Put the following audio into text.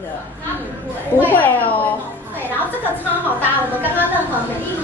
不会哦。对，然后这个超好搭，我们刚刚任何每一。